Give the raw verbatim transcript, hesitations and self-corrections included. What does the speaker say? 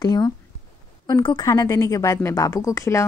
हूँ। उनको खाना देने के बाद मैं बाबू को खिलाऊँ।